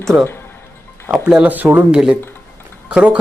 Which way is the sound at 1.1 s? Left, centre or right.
Centre.